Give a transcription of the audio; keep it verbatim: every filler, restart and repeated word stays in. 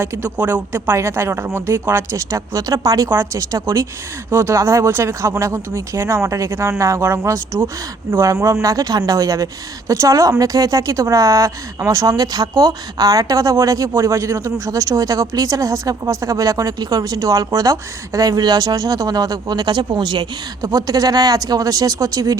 কিন্তু করে উঠতে পারি না, তাই নটার মধ্যেই করার চেষ্টা, যতটা পারি করার চেষ্টা করি। তো তো দাদাভাই বলছে আমি খাবো না এখন, তুমি খেয়ে নাও, আমারটা রেখে দাও না, গরম গরম স্টু গরম গরম না খেয়ে ঠান্ডা হয়ে যাবে। তো চলো আমরা খেয়ে থাকি, তোমরা আমার সঙ্গে থাকো। আর একটা কথা বলে রাখি, পরিবার যদি নতুন সদস্য হয়ে থাকো please channel subscribe করে পাশে থাকা বেল আইকনে ক্লিক করে পিছনটি অল করে দাও, যাতে আমি ভিডিও দেওয়ার সঙ্গে সঙ্গে তোমাদের মতো তোমাদের কাছে পৌঁছে যাই। তো প্রত্যেকে জানাই আজকে আমাদের শেষ করছি ভিডিও।